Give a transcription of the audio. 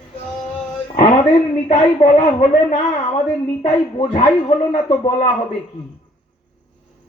আমাদের নিতাই বলা হলো না, আমাদের নিতাই বোঝাই হলো না, তো বলা হবে কি?